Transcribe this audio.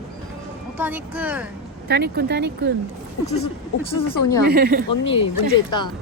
오타니쿤. 타니쿤 타니쿤. 옥수수 소녀. 언니 문제 있다.